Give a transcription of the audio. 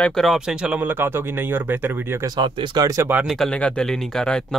करो, आपसे इंशाल्लाह मुलाकात होगी नई और बेहतर वीडियो के साथ। इस गाड़ी से बाहर निकलने का दिल ही नहीं कर रहा, इतना।